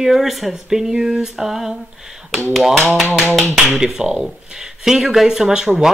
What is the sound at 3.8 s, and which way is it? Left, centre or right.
Speech, right.